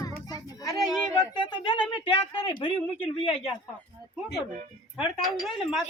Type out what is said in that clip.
અરે એ વખતે તો બેન અમે ટ્રેક્ટરે ભરી મૂકીને વયા ગયા હતા. શું કરવું? હડકાવું જોઈએ ને.